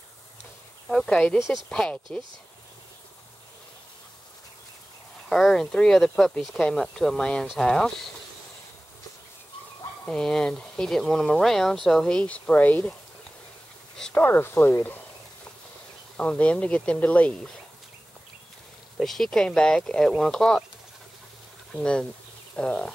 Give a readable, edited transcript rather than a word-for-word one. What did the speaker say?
Okay, this is Patches. Her and three other puppies came up to a man's house, and he didn't want them around, so he sprayed starter fluid on them to get them to leave. But she came back at 1 o'clock in the